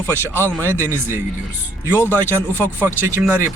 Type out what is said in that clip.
Tofaş'ı almaya Denizli'ye gidiyoruz. Yoldayken ufak ufak çekimler yapacağım.